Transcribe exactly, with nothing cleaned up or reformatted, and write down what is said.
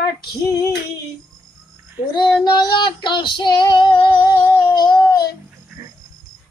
পাখি উড়ে না আকাশে।